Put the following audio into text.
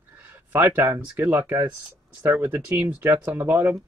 5 times. Good luck, guys. Start with the teams. Jets on the bottom.